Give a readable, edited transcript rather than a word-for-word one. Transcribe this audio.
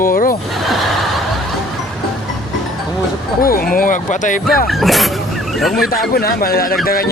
Umusok pa. Oo, nagpatay pa. Huwag mo itapon ha, malalagdagan.